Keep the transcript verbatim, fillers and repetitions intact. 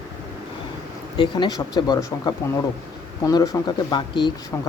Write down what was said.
এখানে সবচেয়ে বড় সংখ্যা পনেরো। পনেরো সংখ্যাকে বাকি সংখ্যা।